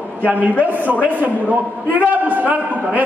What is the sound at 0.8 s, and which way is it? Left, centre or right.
A man's voice, right.